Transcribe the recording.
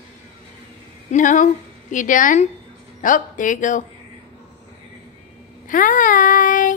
No? You done? Oh, there you go. Hi!